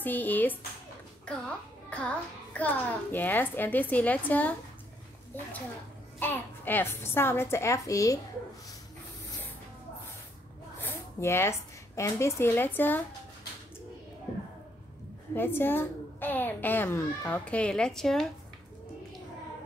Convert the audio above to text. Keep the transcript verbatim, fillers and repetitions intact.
C is K, K, K. Yes, and this is letter? Letter F. F. Sound letter F is? Yes, and this is letter? Letter? M. M. Okay, letter?